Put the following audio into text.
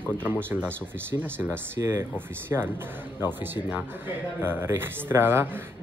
Encontramos en las oficinas, en la sede oficial, la oficina registrada.